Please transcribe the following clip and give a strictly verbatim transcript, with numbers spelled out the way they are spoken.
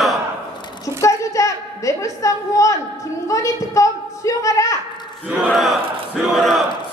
주가 조작, 뇌물성 후원, 김건희 특검 수용하라! 수용하라! 수용하라!